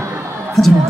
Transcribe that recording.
하지 마.